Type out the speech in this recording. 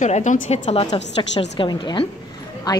I don't hit a lot of structures going in. I